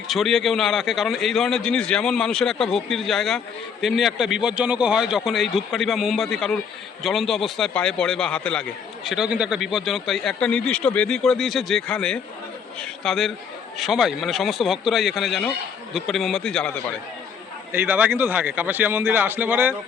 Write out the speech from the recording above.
ছড়িয়ে কেউ না রাখে, কারণ এই ধরনের জিনিস যেমন মানুষের একটা ভক্তির জায়গা, তেমনি একটা বিপজ্জনকও হয় যখন এই ধূপকাঠি বা মোমবাতি কারোর জ্বলন্ত অবস্থায় পায়ে পড়ে বা হাতে লাগে, সেটাও কিন্তু একটা বিপজ্জনক। তাই একটা নির্দিষ্ট বেদি করে দিয়েছে যেখানে তাদের সবাই মানে সমস্ত ভক্তরাই এখানে যেন ধূপকাঠি মোমবাতি জ্বালাতে পারে। এই দাদা কিন্তু থাকে কাপাসিয়া মন্দিরে আসলে পরে।